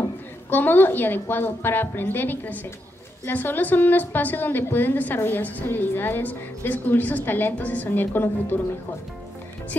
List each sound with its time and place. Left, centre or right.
0.5 s a woman's voice: left